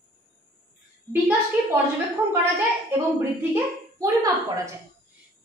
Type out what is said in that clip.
বিকাশকে পর্যবেক্ষণ করা যায় এবং বৃদ্ধিকে পরিমাপ করা যায়।